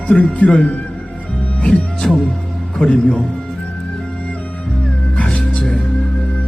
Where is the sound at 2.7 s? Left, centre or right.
Centre.